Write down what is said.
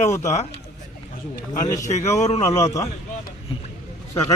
होता आणि शेगाववरून आलो आता सकाळी.